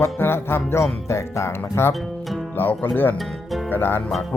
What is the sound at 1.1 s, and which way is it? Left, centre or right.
Music, left.